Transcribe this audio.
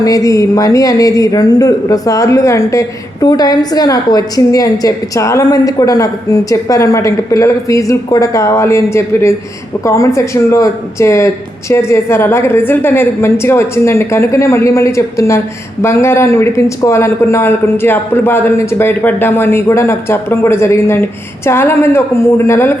అనేది మనీ అనేది 2 సార్లుగా అంటే 2 టైమ్స్గా నాకు వచ్చింది అని చెప్పి చాలామంది కూడా నాకు చెప్పారనమాట. ఇంకా పిల్లలకి ఫీజులు కూడా కావాలి అని చెప్పి కామెంట్ సెక్షన్లో షేర్ చేశారు. అలాగే రిజల్ట్ అనేది మంచిగా వచ్చిందండి. కనుకనే మళ్ళీ మళ్ళీ చెప్తున్నాను, బంగారాన్ని విడిపించుకోవాలనుకున్న వాళ్ళ నుంచి అప్పుల బాధల నుంచి బయటపడ్డాము అని కూడా నాకు చెప్పడం కూడా జరిగిందండి. చాలామంది ఒక 3 నెలల.